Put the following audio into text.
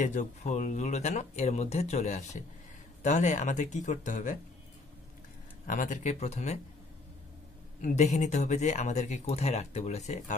যোগফলগুলো যেন এর মধ্যে চলে আসে। তাহলে আমাদের কি করতে হবে, আমাদেরকে প্রথমে দেখে নিতে হবে যে আমাদেরকে কোথায় রাখতে বলেছে।